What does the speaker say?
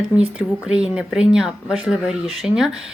Міністрів України прийняв важливе рішення.